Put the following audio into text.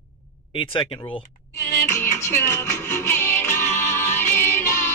8-second rule. Gonna be in trouble. Hey,